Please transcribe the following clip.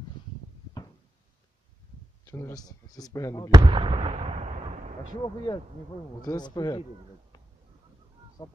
Чого вони вже з СПГ не б'ють? А чего хуя, не пойму. Вот это СПГ. Блядь.